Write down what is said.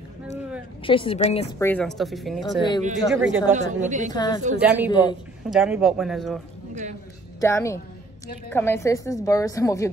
Tracy's bringing sprays and stuff if you need to. Did you bring your guts? We can't. Dami bought one as well. Okay. Dami, can my sisters borrow some of your